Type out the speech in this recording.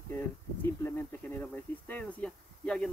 Que simplemente genere resistencia. Y alguien